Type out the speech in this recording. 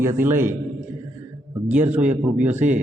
રૂપિયાથી લઈ 1101 રૂપિયો છે.